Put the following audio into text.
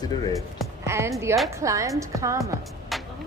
And your client karma.